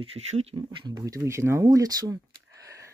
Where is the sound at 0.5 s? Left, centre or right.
Right.